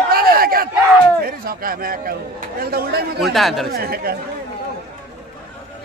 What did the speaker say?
फेरि सकायो। उल्टा हान्दो रहेछ।